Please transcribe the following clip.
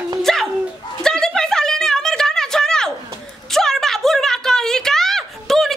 जाओ जल्दी पैसा लेने, हमर गाना छोड़ाओ। चोरबा बुढ़बा कहीं का टून।